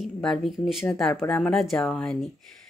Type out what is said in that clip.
Barbecue নেশনে তারপরে আমার আর যাওয়া হয়নি।